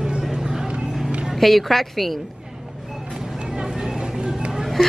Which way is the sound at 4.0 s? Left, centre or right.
Right.